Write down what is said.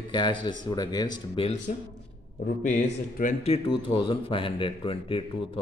Cash received against bills rupees 22,500, 22.